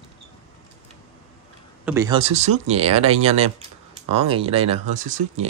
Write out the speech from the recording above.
Nó bị hơi xước xước nhẹ ở đây nha anh em. Đó, ngay như đây nè, hơi xước xước nhẹ.